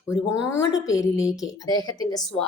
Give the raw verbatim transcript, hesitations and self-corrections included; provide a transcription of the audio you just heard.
ഒരുപാട് പേരിലേക്ക് അദ്ദേഹത്തിന്റെ സ്വാ.